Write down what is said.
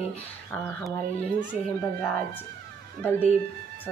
हमारे यहीं से हैं बलराज, बलदेव।